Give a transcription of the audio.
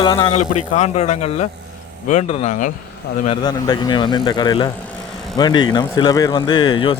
தான் நாங்கள் இப்படி காண்ற இடங்களில் வேண்டுற நாங்கள். அது மாதிரி தான் இன்றைக்குமே வந்து இந்த கடையில் வேண்டிக்கணும். சில பேர் வந்து.